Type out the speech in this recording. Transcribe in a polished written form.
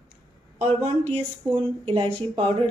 और 1 टीस्पून इलायची पाउडर।